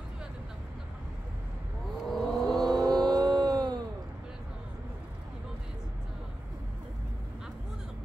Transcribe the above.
보여줘야 된다고 생각합니다. 그래서 이번에 진짜 안무는.